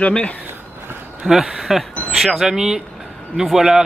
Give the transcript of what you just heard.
Jamais. Chers amis, nous voilà.